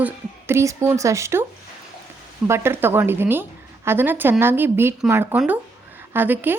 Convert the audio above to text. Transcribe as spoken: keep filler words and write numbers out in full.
Three spoons ಅಷ್ಟು butter ತೊಗೊಂಡಿದ್ದೀನಿ. ಅದನ್ನು ಚೆನ್ನಾಗಿ ಬೀಟ್ ಮಾಡಿಕೊಂಡು ಅದಕ್ಕೆ.